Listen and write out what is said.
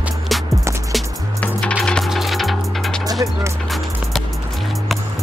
Hey, bro.